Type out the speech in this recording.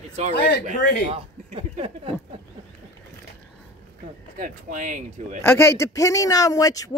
It's already I agree. Wet. It's got a twang to it. Okay, depending on which